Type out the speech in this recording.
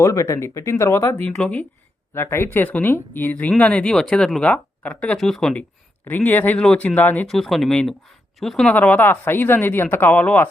Whole పెట్టండి. పెట్టిన తర్వాత దీంట్లోకి ఇలా టైట్ చేసుకుని ఈ రింగ్ అనేది వచ్చేటట్లుగా కరెక్ట్గా చూసుకోండి. రింగ్ ఏ సైజులో వచ్చిందా అని చూసుకోండి. మెయిన్ చూసుకున్న తర్వాత ఆ సైజ్ అనేది ఎంత కావాలో ఆ